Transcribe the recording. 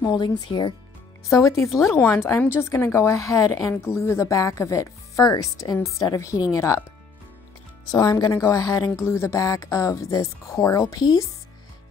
Moldings here. So with these little ones, I'm just going to go ahead and glue the back of it first instead of heating it up. So I'm going to go ahead and glue the back of this coral piece.